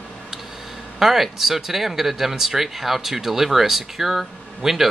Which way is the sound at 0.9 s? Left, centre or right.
Centre.